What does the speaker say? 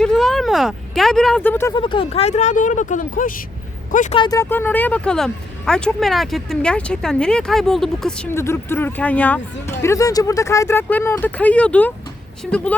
Kaçırdılar mı? Gel biraz da bu tarafa bakalım. Kaydırağa doğru bakalım. Koş. Koş kaydırakların oraya bakalım. Ay çok merak ettim gerçekten. Nereye kayboldu bu kız şimdi durup dururken ya? Biraz önce burada kaydırakların orada kayıyordu. Şimdi.